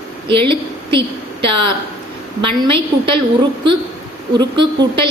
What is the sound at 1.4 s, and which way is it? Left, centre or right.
Speech, centre.